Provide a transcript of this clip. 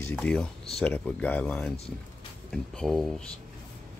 Easy deal. Set up with guy lines and poles.